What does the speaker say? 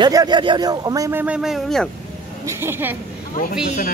ດຽວ ເອົາໃໝ່ ໃໝ່ ໃໝ່ ໃໝ່ ຫຍັງ? ຟຣີ.